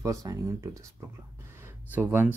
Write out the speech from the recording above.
For signing into this program. So once